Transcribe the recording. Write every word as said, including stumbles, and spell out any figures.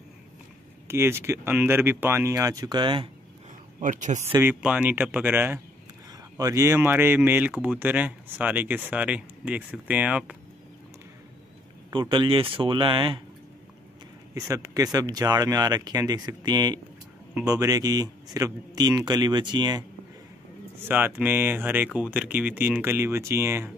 Cage के अंदर भी पानी आ चुका है और छत से भी पानी टपक रहा है। और ये हमारे मेल कबूतर हैं सारे के सारे, देख सकते हैं आप। टोटल ये सोलह हैं। ये सब के सब झाड़ में आ रखे हैं, देख सकती हैं। बबरे की सिर्फ तीन कली बची हैं, साथ में हरे कबूतर की भी तीन कली बची हैं।